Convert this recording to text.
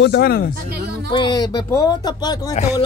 Pregunta, banana. Pues me puedo tapar con esta bola.